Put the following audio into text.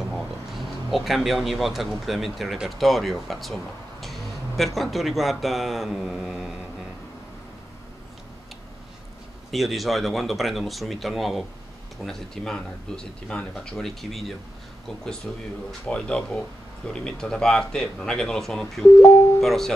Modo, o cambia ogni volta completamente il repertorio, ma insomma. Per quanto riguarda, io di solito quando prendo uno strumento nuovo, una settimana, 2 settimane, faccio parecchi video con questo, poi dopo lo rimetto da parte, non è che non lo suono più, però se